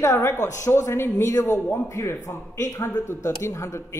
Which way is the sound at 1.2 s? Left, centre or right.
Left.